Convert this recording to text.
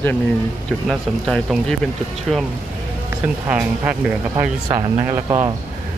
จะมีจุดน่าสนใจตรงที่เป็นจุดเชื่อม เส้นทางภาคเหนือกับภาคอีสานนะแล้วก็